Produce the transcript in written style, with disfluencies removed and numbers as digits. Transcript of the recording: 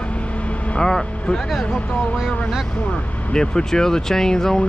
All right. I got it hooked all the way over in that corner. Yeah, put your other chains on.